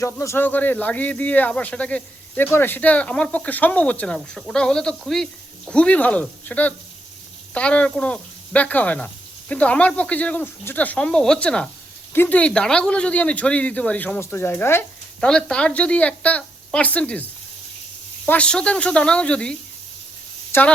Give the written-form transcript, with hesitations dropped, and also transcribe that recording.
যত্ন সহকারে লাগিয়ে দিয়ে আবার সেটাকে এ করে, সেটা আমার পক্ষে সম্ভব হচ্ছে না। ওটা হলে তো খুবই খুবই ভালো, সেটা তার আর কোনো ব্যাখ্যা হয় না। কিন্তু আমার পক্ষে যেরকম যেটা সম্ভব হচ্ছে না, কিন্তু এই দানাগুলো যদি আমি ছড়িয়ে দিতে পারি সমস্ত জায়গায়, তাহলে তার যদি একটা পার্সেন্টেজ 5% দানাও যদি চারা।